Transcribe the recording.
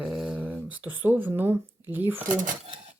Стосовно ліфу.